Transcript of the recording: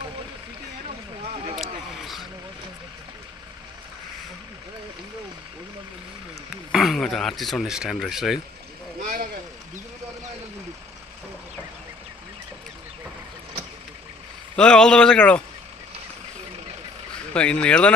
यो त हात्ती चढ्ने स्ट्यान्ड रहेछ है। ल, all the best केटा। हेर्दैन।